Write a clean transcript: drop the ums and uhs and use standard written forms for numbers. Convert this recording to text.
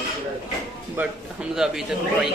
But Hamza अभी तक try.